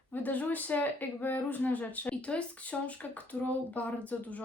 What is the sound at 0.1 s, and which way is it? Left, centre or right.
Speech, left.